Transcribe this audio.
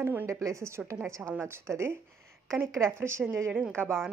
ఉండే ప్లేసెస్ చూడటం నాకు చాలా నచ్చుతుంది. కానీ ఇక్కడ ఎఫ్రెష్ ఎంజాయ్ చేయడం ఇంకా బాగా.